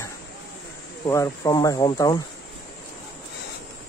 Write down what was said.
Who are from my hometown.